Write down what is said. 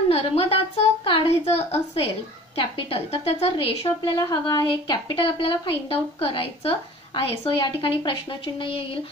नर्मदाचं काढायचं असेल कॅपिटल, तर त्याचा रेशो आपल्याला हवा आहे, कॅपिटल आपल्याला फाइंड आउट करायचं आहे. सो या ठिकाणी प्रश्नचिन्ह येईल.